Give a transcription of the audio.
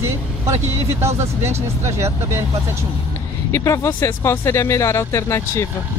Para que evitar os acidentes nesse trajeto da BR-471. E para vocês, qual seria a melhor alternativa?